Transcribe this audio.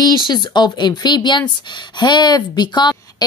Species of amphibians have become.